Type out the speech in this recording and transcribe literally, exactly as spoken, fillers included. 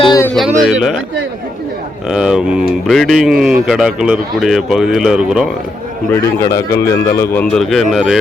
சந்தையில் ப்ரீடிங் கடாக்கள் இருக்கக்கூடிய பகுதியில் இருக்கிறோம். ப்ரீடிங் கடாக்கள் எந்த அளவுக்கு வந்திருக்கு, என்ன ரேட்.